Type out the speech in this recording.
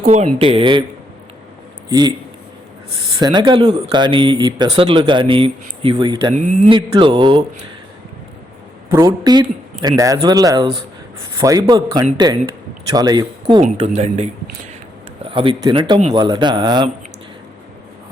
అంటే ఈ శనగలు కానీ, ఈ పెసర్లు కానీ, వీటన్నిటిలో protein and as well as fibre content చాలా ఎక్కువ ఉంటుందండి. అవి తినటం వలన.